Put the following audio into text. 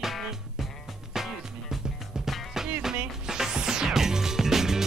Excuse me. Excuse me.